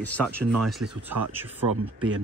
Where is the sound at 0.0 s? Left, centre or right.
Centre.